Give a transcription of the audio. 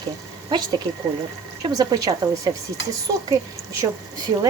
Бачите, який колір? Щоб запечаталися всі ці соки, щоб філе.